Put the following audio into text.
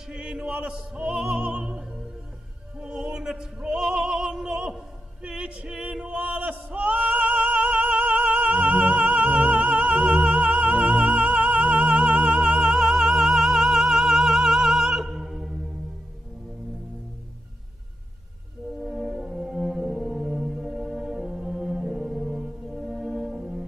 Vicino al sol, un trono vicino al sol.